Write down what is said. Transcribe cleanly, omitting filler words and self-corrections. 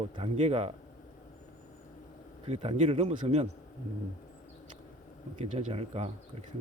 단계가 그 단계를 넘어서면 괜찮지 않을까 그렇게 생각합니다.